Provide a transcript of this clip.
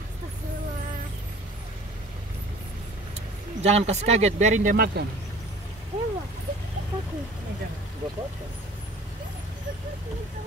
Jangan kasih kaget, biarin dia makan. Takut.